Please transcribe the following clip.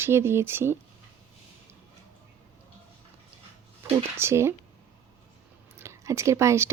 বসিয়ে দিয়েছি, ফুটছে। আজকের পায়েসটা।